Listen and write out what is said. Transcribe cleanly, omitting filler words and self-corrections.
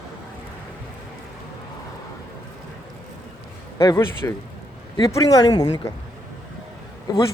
네, 보십시오. 이게 뿌린 거 아니면 뭡니까? 보십시오.